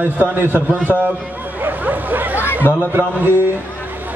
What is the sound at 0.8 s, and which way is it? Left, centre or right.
Speech, right.